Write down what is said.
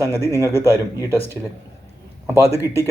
സംഗതി നിങ്ങൾക്ക് തരും ഈ ടെസ്റ്റിൽ. അപ്പോൾ അത് കിട്ടി.